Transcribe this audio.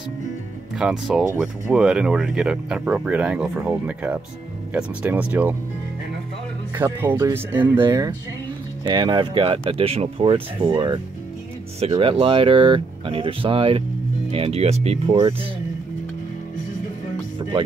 Console with wood in order to get an appropriate angle for holding the cups. Got some stainless steel cup holders in there, and I've got additional ports for cigarette lighter on either side and USB ports for plugging.